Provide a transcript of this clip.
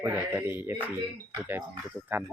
ผู้ใหญ่ใจดี FC ผู้ใจบุญทุกๆท่าน